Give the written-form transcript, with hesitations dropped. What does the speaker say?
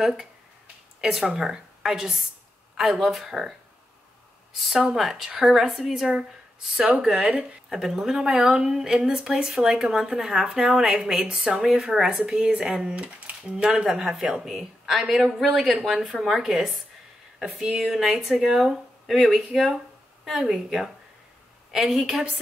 Cook is from her. I love her so much. Her recipes are so good. I've been living on my own in this place for like a month and a half now, and I've made so many of her recipes and none of them have failed me. I made a really good one for Marcus a few nights ago, maybe a week ago, a week ago. And he kept